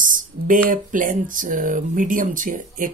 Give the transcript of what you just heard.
બે plane medium છે, એક.